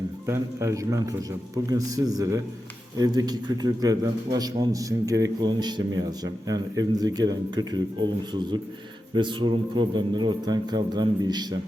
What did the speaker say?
Ben Ercüment Hoca. Bugün sizlere evdeki kötülüklerden ulaşmanız için gerekli olan işlemi yazacağım. Yani evinize gelen kötülük, olumsuzluk ve sorun problemleri ortadan kaldıran bir işlem.